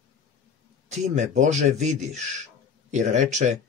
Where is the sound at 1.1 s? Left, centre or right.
Right.